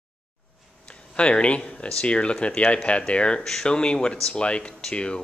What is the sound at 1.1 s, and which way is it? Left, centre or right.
Speech, left.